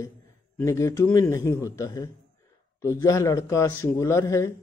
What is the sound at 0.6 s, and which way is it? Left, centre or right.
A man's voice, centre.